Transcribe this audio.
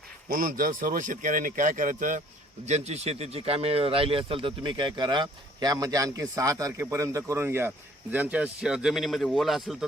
म्हणून जर सर्व शेतकऱ्यांनी काय करायचं, ज्यांची शेतीची कामे राहिली असेल तर तुम्ही काय करा, ह्या म्हणजे आणखी 6 तारखेपर्यंत करून घ्या. ज्यांच्या जमिनीमध्ये ओल असेल तर.